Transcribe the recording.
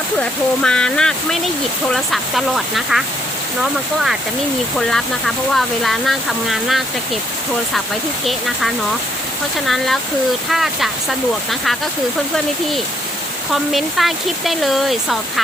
เผื่อโทรมานาคไม่ได้หยิบโทรศัพท์ตลอดนะคะเนาะมันก็อาจจะไม่มีคนรับนะคะ เพราะว่าเวลานาคทำงานนาคจะเก็บโทรศัพท์ไว้ที่เก๊ะนะคะเนาะเพราะฉะนั้นแล้วคือถ้าจะสะดวกนะคะก็คือเพื่อนๆพี่ๆคอมเมนต์ใต้คลิปได้เลยสอบถาม